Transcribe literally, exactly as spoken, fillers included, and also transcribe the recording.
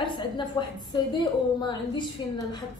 عرس عندنا في واحد السيدي وما عنديش فين نحط.